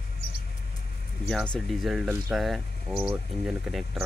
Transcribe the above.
यहाँ से डीजल डलता है और इंजन कनेक्टर।